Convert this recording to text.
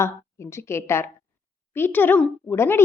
என்று கேட்டார். பீட்டரும் உடனடி.